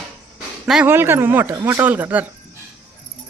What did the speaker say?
नाही, होल कर मग, मोठं मोठं होल कर. धर.